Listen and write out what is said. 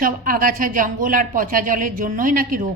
সব আগাছা জঙ্গল আর পচা জলের জন্যই নাকি রোগ।